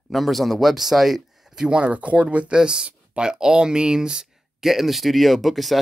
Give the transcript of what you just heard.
Numbers on the website. If you want to record with this, by all means, get in the studio, book a session.